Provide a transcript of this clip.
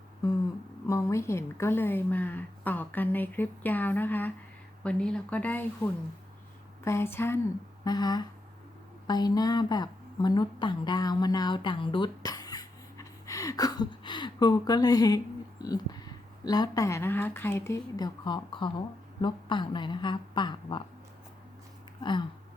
มองไม่เห็นก็เลยมาต่อกันในคลิปยาวนะคะ วันนี้เราก็ได้หุ่น แฟชั่นนะคะ ใบหน้าแบบมนุษย์ต่างดาวมะนาวด่างดุด ครูก็เลย แล้วแต่นะคะ ใครที่เดี๋ยวขอลบปากหน่อยนะคะ ปากแบบ อ้าว